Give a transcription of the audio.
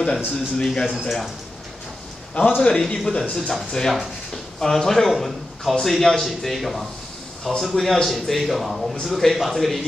不等式是不是应该是这样？然后这个零地不等式长这样。同学，我们考试一定要写这一个吗？考试不一定要写这一个嘛？我们是不是可以把这个零地